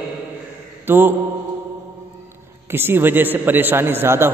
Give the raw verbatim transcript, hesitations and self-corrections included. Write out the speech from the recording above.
तो किसी वजह से परेशानी ज़्यादा।